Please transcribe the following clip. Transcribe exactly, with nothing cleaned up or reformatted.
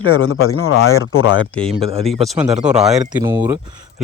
Layer வந்து பார்த்திங்கன்னா ஒரு ஆயிரம் டு ஒரு ஆயிரத்தி ஐம்பது, அதிகபட்சம் இந்த இடத்துல ஒரு ஆயிரத்தி நூறு.